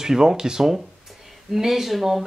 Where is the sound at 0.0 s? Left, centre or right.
Centre.